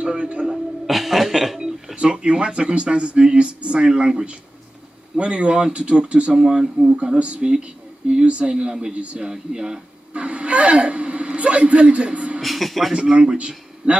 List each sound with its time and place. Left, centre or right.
0.8 s cough: centre
2.0 s speech: right
6.3 s speech: centre
7.0 s speech: right
9.2 s speech: centre
10.1 s speech: right
12.4 s speech: centre
12.9 s speech: right